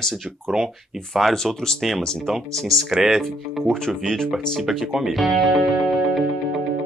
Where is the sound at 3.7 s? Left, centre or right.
Centre.